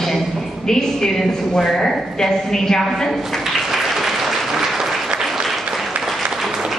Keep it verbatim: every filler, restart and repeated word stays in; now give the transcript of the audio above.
These students were Destiny Johnson,